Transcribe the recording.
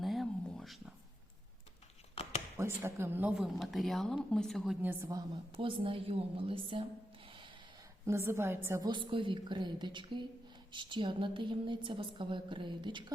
Не можна. Ось таким новим матеріалом ми сьогодні з вами познайомилися. Називаються воскові крейдочки. Ще одна таємниця: воскова крейдочка.